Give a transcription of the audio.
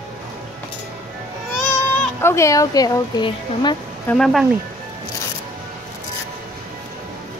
OK，妈妈，妈妈帮你。